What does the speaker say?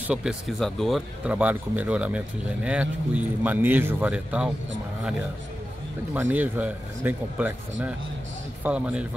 Sou pesquisador, trabalho com melhoramento genético e manejo varietal, que é uma área de manejo é bem complexa, né? A gente fala manejo